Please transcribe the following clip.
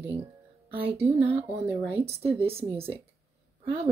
I do not own the rights to this music. Proverbs.